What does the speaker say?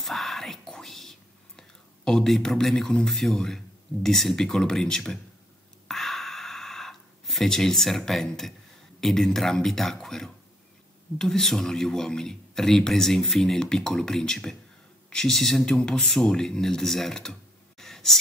Fare qui? Ho dei problemi con un fiore, disse il piccolo principe. Ah, fece il serpente, ed entrambi tacquero. Dove sono gli uomini? Riprese infine il piccolo principe. Ci si sente un po' soli nel deserto.